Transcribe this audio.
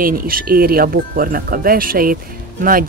Is éri a bokornak a belsejét, nagy.